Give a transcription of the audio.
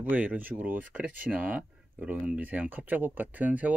외부에 이런 식으로 스크래치나 이런 미세한 컵 자국 같은 세워.